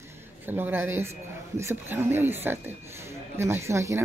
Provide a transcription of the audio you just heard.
Se lo agradezco. Dice, ¿por qué no me avisaste? Se imagina.